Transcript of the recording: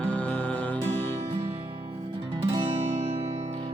ง